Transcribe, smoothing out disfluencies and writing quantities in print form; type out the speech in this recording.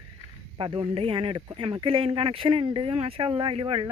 അപ്പം അതുകൊണ്ട് ഞാൻ എടുക്കും. നമുക്ക് ലൈൻ കണക്ഷൻ ഉണ്ട്, മാഷാ അല്ലാ, അതിൽ വെള്ളം.